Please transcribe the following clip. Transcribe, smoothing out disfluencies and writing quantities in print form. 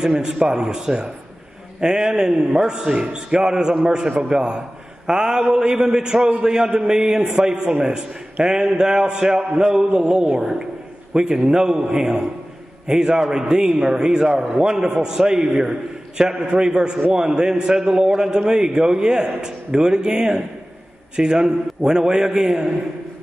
Him in spite of yourself. And in mercies, God is a merciful God. I will even betroth thee unto me in faithfulness, and thou shalt know the Lord. We can know Him. He's our Redeemer. He's our wonderful Savior. Chapter 3, verse 1, then said the Lord unto me, go yet, do it again. She done went away again.